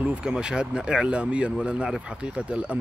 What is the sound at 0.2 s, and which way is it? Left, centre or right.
Speech, centre.